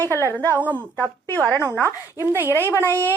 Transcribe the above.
இருந்து அவங்க தப்பி வரணும்னா இந்த இறைவனையே.